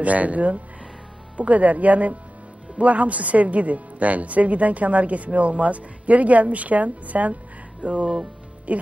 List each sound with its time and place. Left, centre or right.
0.0 s speech: right